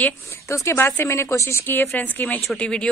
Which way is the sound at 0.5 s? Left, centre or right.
Left.